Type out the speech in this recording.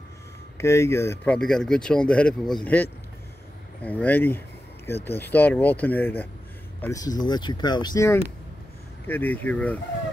Okay, probably got a good cylinder head if it wasn't hit. Alrighty, got the starter alternator. This is electric power steering. Okay, there's your